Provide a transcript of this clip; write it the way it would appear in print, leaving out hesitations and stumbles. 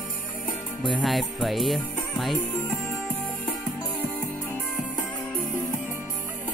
12 phẩy mấy.